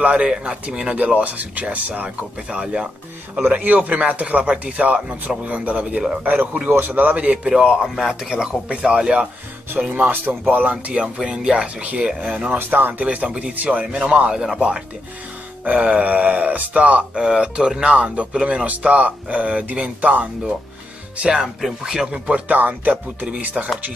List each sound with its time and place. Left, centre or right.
0.0 s speech: centre; by 2.0 s right
2.5 s speech: right
7.4 s speech: centre; by 10.8 s right
10.9 s speech: right
12.5 s speech: right
13.0 s speech: right
14.3 s speech: centre
15.6 s speech: right
17.9 s speech: right
21.2 s speech: centre
22.6 s speech: right
23.6 s speech: centre